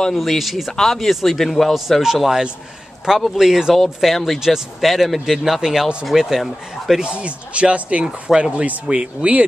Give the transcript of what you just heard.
On leash. He's obviously been well socialized. Probably his old family just fed him and did nothing else with him, but he's just incredibly sweet. We